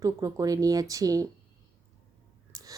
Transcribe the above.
টুকরো করে নিয়েছি।